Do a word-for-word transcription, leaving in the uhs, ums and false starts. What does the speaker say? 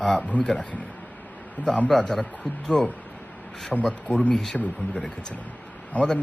ভূমিকা রাখেনি, কিন্তু আমরা যারা ক্ষুদ্র সংবাদকর্মী হিসেবে ভূমিকা রেখেছিলাম, আমাদের।